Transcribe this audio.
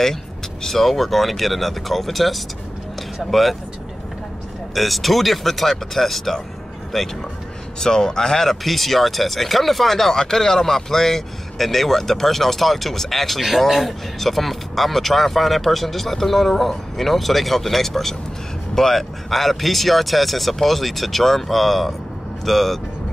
So we're going to get another COVID test, but there's two different type of tests though. Thank you, Mom. So I had a PCR test, and come to find out, I could have got on my plane, and the person I was talking to was actually wrong. So if I'm gonna try and find that person, just let them know they're wrong, you know, so they can help the next person. But I had a PCR test, and supposedly to germ the